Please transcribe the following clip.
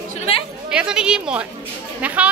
এজনী কি মই নাখাওঁ।